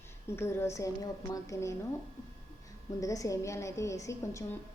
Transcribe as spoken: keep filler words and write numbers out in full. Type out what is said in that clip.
ఇంక ఈరోజు సేమియా ఉప్మాకి నేను ముందుగా సేమియాలను అయితే వేసి కొంచెం.